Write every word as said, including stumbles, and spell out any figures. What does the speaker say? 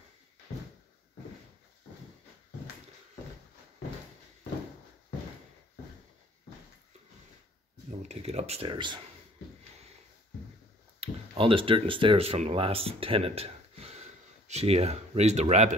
And we'll take it upstairs. All this dirt in the stairs from the last tenant. She uh, raised a rabbit.